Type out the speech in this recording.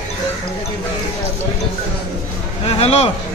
হ্যাঁ, হ্যালো।